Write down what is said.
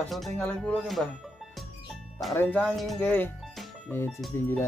Syuting kalih kula ki, Mbah. Tak rencangi nggih. Ini di pinggiran.